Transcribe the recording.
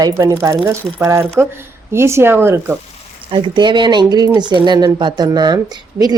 Try பண்ணி பாருங்கள், சூப்பராக இருக்கும், ஈஸியாகவும் இருக்கும். அதுக்கு தேவையான இன்க்ரீடியன்ஸ் என்னென்னு பார்த்தோம்னா, வீட்டில்.